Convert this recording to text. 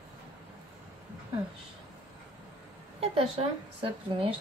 Așa. Iată așa se primește.